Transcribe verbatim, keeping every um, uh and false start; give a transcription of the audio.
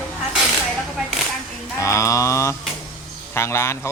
ลูกค้าสนใจแล้วก็ไปติดตั้งเองได้ อ๋อ ทางร้านเขา